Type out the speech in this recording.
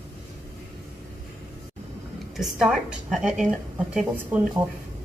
To start, I add in a tablespoon of